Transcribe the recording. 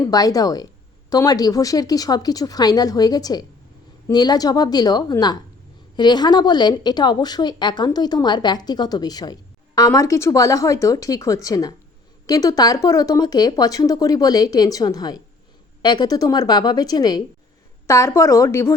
By the way, তোমার ডিভোর্সের কি সব কিছু ফাইনাল হয়ে গেছে? নীলা জবাব দিল, না। রেহানা বললেন, এটা অবশ্যই একান্তই তোমার ব্যক্তিগত বিষয়, আমার কিছু বলা হয়তো ঠিক হচ্ছে না, কিন্তু তারপরও তোমাকে পছন্দ করি বলেই টেনশন হয়। একে তো তোমার বাবা বেঁচে নেই, তারপরও ডিভোর্স।